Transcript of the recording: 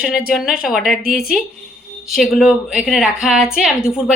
জন্য সব অর্ডার দিয়েছি, সেগুলো এখানে রাখা আছে। আমি দুপুরবেলা।